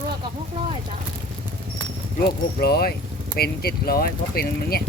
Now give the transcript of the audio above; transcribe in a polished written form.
ลวกกับ600จ้ะ ลวก600เป็น700เพราะเป็นมันเนี่ย